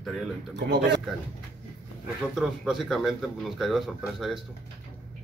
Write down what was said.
Del Ayuntamiento. ¿Cómo? Nosotros básicamente, pues, nos cayó de sorpresa esto.